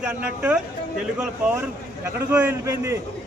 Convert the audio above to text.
అన్నట్టు తెలుగు పవర్ ఎక్కడికో వెళ్ళిపోయింది.